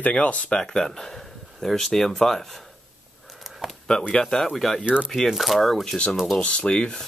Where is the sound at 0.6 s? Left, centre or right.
Centre.